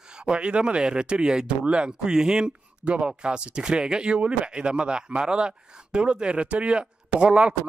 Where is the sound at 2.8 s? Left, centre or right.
Right.